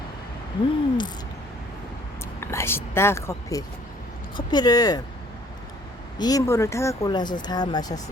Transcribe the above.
맛있다, 커피. 커피를 2인분을 타갖고 올라와서 다 마셨어.